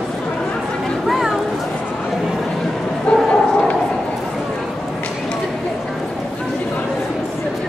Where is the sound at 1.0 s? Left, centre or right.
Centre.